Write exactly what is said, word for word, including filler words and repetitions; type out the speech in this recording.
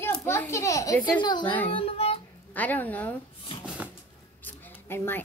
Your bucket it. This is fun. I don't know. And my